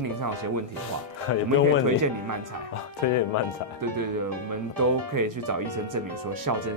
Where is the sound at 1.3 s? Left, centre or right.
Left.